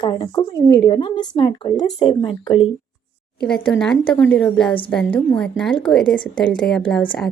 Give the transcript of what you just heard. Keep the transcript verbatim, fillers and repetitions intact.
ಕಾರಣಕ್ಕೂ ಈ ವಿಡಿಯೋನ ಮಿಸ್ ಮಾಡ್ಕೊಳ್ಳದೆ ಸೇವ್ ಮಾಡ್ಕೊಳ್ಳಿ. ಇವತ್ತು ನಾನು ತಗೊಂಡಿರೋ ಬ್ಲೌಸ್ ಬಂದು ಮೂವತ್ತ್ನಾಲ್ಕು ಎದೆ ಸುತ್ತಳತೆಯ ಬ್ಲೌಸ್.